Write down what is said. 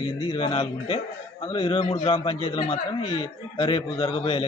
జరిగింది. 24 ఉంటే అందులో 23 గ్రామ పంచాయతీలు మాత్రమే రేపు జరగబోయే.